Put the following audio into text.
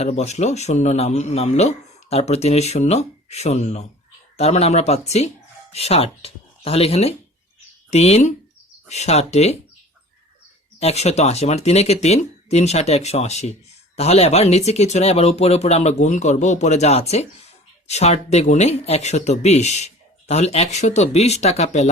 বসলো, শূন্য নামলো, তারপর তিনের শূন্য শূন্য, তার মানে আমরা পাচ্ছি 60। তাহলে এখানে 3 60-এ 180, মানে 3 একে 3, 3 60-এ 180। তাহলে আবার নিচে কিছু নাই, আবার উপরে উপরে আমরা গুণ করব, উপরে যা আছে 60 দিয়ে গুণে 120, তাহলে 120 টাকা পেলাম।